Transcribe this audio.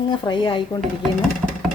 Fry ആയിക്കൊണ്ടിരിക്കുന്നു.